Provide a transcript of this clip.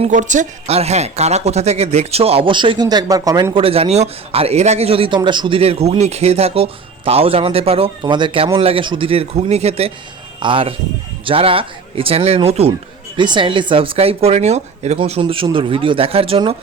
করছে। আর হ্যাঁ, কারা কোথা থেকে দেখছো অবশ্যই কিন্তু একবার কমেন্ট করে জানিও। আর এর আগে যদি তোমরা সুধীরের ঘুগনি খেয়ে থাকো তাও জানাতে পারো তোমাদের কেমন লাগে সুধীরের ঘুগনি খেতে। আর যারা এই চ্যানেলে নতুন প্লিজ চ্যানেলটি সাবস্ক্রাইব করে নিও এরকম সুন্দর সুন্দর ভিডিও দেখার জন্য।